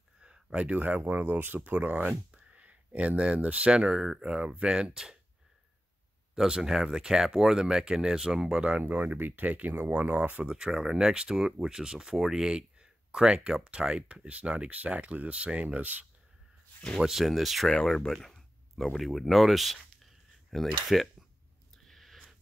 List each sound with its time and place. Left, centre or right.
0.2 s a sound: centre
0.7 s speech: right; by 5.1 s centre
6.3 s speech: centre
8.8 s speech: right
10.4 s speech: centre; by 16.0 s right
17.1 s speech: centre
17.8 s speech: centre
18.2 s a sound: centre
18.9 s speech: centre
21.8 s a sound: centre